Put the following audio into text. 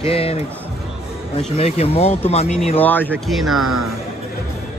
Mechanics. A gente meio que monta uma mini loja aqui na.